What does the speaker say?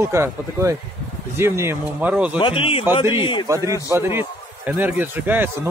По такой зимнему морозу очень бодрит, бодрит, бодрит. Энергия сжигается.